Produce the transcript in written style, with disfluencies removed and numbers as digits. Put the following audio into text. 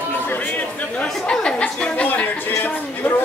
Team one here, Chance. Give it a